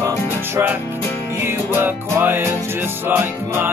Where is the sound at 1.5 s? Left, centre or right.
Right.